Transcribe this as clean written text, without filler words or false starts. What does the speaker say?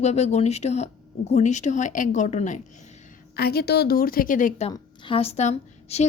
ঘনিষ্ঠ হয় এক ঘটনায়। আগে তো দূর থেকে দেখতাম, হাসতাম, সে।